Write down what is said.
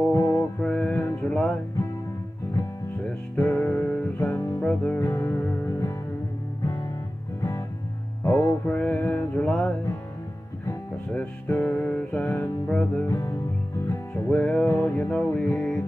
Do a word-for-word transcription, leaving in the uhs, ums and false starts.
Friends are like sisters and brothers. Old friends are like sisters and brothers. So well you know each.